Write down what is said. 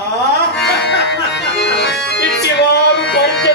ఇట్టి వారు.